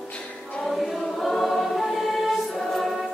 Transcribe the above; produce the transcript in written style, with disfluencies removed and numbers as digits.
All you alone deserve.